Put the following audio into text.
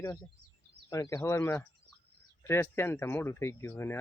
છે, કારણ કે સવારમાં ફ્રેશ થયા ને ત્યાં મોડું થઈ ગયું અને.